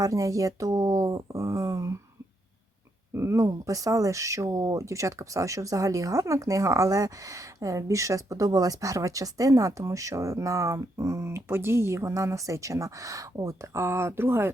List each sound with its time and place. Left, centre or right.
0.0 s speech: right
3.2 s speech: right